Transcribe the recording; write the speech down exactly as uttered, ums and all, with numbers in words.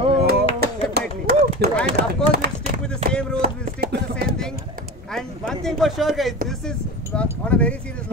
Definitely. And of course, we'll stick with the same rules, we'll stick with the same thing. And one thing for sure, guys, this is uh, on a very serious note.